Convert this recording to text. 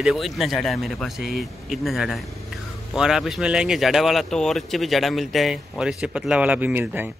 देखो इतना ज़्यादा है मेरे पास, ये इतना ज़्यादा है। और आप इसमें लेंगे ज़्यादा वाला तो और इससे भी ज़्यादा मिलता है और इससे पतला वाला भी मिलता है।